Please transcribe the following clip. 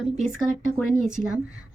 আমি বেস কালারটা করে নিয়েছিলাম।